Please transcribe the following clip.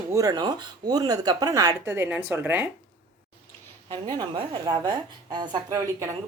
ஊறணும். ஊறினதுக்கப்புறம் நான் அடுத்தது என்னன்னு சொல்கிறேன். பாருங்க, நம்ம ரவை சக்கரவள்ளி கிழங்கு.